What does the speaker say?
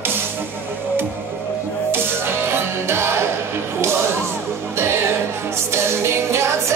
And I was there standing outside.